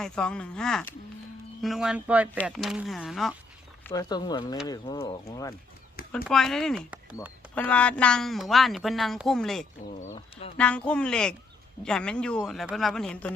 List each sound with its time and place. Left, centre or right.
0.0 s a woman's voice: centre
3.8 s speech: centre
6.2 s a woman's voice: centre
7.5 s a woman's voice: centre
9.9 s speech: left
10.6 s a woman's voice: centre